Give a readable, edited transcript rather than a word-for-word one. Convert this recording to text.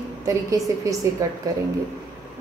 तरीके से फिर से कट करेंगे।